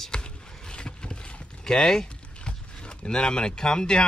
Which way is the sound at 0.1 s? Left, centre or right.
Left.